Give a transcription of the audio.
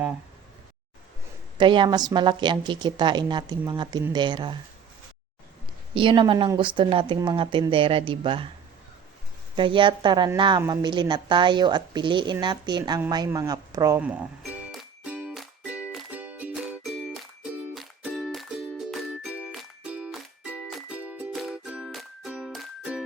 Kaya mas malaki ang kikitain nating mga tindera. Yun naman ang gusto nating mga tindera, di ba? Kaya tara na, mamili na tayo at piliin natin ang may mga promo.